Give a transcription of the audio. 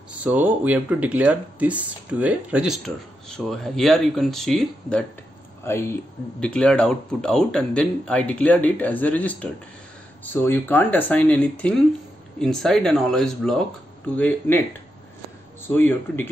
So we have to declare this to a register. So here you can see that I declared output out and then I declared it as a register. So you can't assign anything inside an always block to the net. So you have to declare.